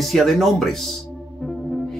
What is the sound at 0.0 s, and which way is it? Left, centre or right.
Speech, centre.